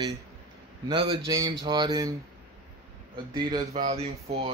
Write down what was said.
Another James Harden Adidas Volume 4.